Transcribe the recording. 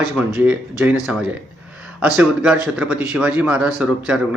म्हणजे जैन समाज आहे, असे उद्गार छत्रपती शिवाजी महाराज सर्वोपचार.